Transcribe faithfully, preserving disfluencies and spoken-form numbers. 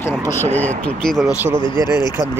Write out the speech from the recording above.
Non posso vedere tutto, io volevo solo vedere le candele.